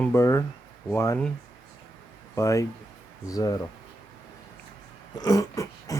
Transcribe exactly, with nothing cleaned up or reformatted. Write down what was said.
Number one five zero.